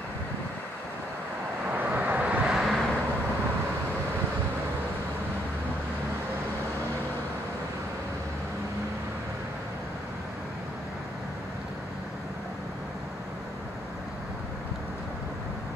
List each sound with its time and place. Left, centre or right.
1.7 s vehicle: right
2.4 s vehicle: centre